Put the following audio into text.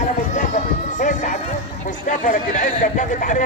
على مصطفى، مسعد مصطفى، لكن عزت ضاغط عليه.